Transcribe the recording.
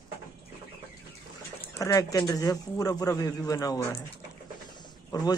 हर egg के अंदर जो है पूरा पूरा बेबी बना हुआ है। और वो।